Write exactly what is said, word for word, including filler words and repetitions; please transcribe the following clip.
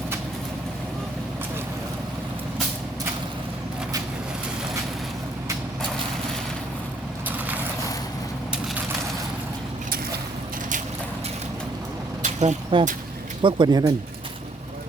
แฟนแฟนเบิ่งเปิดนี่นั่น.